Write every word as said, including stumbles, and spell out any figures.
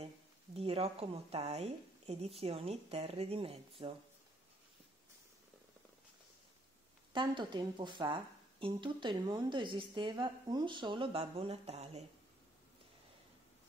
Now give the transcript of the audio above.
Di Rocco Mottai, edizioni Terre di Mezzo. Tanto tempo fa, in tutto il mondo esisteva un solo Babbo Natale.